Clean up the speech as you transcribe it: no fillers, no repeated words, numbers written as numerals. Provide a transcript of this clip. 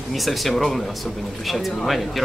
Не совсем ровно, особо не обращайте внимания.